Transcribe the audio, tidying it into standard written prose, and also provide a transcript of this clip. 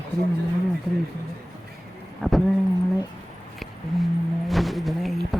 നല്ലപോലെ യാത്ര ചെയ്തിട്ടുണ്ട്. അപ്പോൾ തന്നെ ഞങ്ങൾ പിന്നെ ഇവിടെ ഈ.